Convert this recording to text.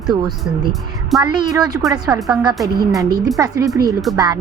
వస్తుంది. మళ్ళీ ఈరోజు కూడా స్వల్పంగా పెరిగిందండి. ఇది పసిడి ప్రియులకు బ్యాడ్.